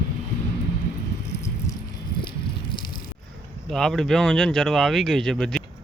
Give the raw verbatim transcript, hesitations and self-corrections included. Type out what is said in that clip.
તો આપણી ભેહું છે ને ચરવા આવી ગઈ છે બધી.